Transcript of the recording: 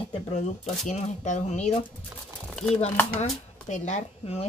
Este producto aquí en los Estados Unidos. Y vamos a pelar nuestro.